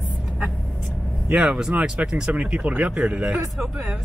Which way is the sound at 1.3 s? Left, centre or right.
Centre.